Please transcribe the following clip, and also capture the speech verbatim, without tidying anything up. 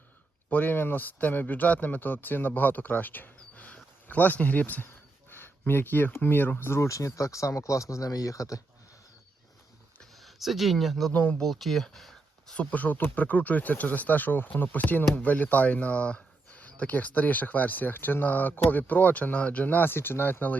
Порівняно з тими бюджетними, то ці набагато краще. Класні гріпси. М'які в міру, зручні, так само класно з ними їхати. Сидіння на одному болті. Супер, що тут прикручується через те, що воно постійно вилітає на таких старіших версіях, чи на Kovy Pro, чи на Genesis, чи навіть на.